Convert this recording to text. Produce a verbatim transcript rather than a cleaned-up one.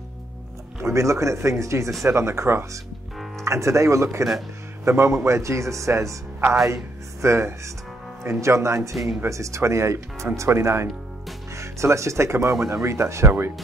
We've been looking at things Jesus said on the cross. And today we're looking at the moment where Jesus says, I thirst, in John nineteen, verses twenty-eight and twenty-nine. So let's just take a moment and read that, shall we?